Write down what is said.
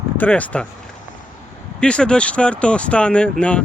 300. Після 24-го стане на